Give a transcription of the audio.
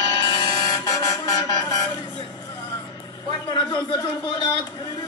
Batman, I jump, jump out, dog.